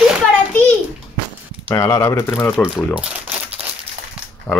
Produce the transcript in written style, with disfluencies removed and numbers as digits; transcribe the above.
Para ti. Venga, Lara, abre primero tú el tuyo. A